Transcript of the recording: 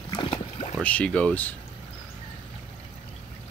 Or she goes.